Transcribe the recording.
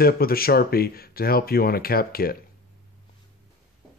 Tip with a Sharpie to help you on a cap kit.